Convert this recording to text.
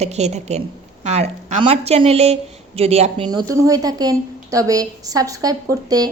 খেয়ে থাকেন। আর আমার চ্যানেলে যদি আপনি নতুন হয়ে থাকেন তবে সাবস্ক্রাইব করতে।